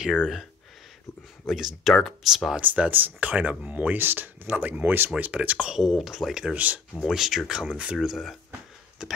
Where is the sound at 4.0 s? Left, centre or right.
Right.